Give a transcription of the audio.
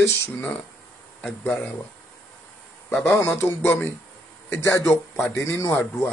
Jésù náà agbára wa. Bàbá màmá tó ń gbọ́ mi, ẹ jájọ pàdé nínú àdúrà.